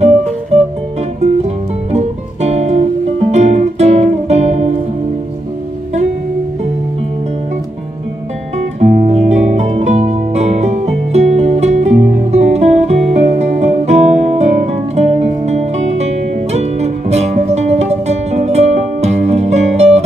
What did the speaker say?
(no speech)